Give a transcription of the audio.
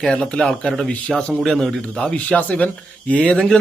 കേരളത്തിലെ ആൾക്കാരുടെ വിശ്വാസം കൂടിയാണ് നേടിയിട്ടത്. ആ വിശ്വാസം ഇവൻ ഏതെങ്കിലും